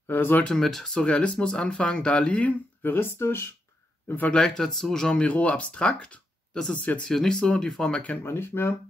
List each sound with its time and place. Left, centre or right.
0.1 s speech: left
0.4 s speech: centre
2.8 s speech: left
4.3 s speech: centre
5.1 s speech: left
8.2 s speech: left